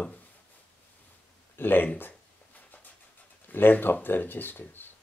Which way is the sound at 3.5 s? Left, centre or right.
Left.